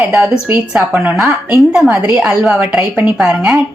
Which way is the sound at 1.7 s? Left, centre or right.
Centre.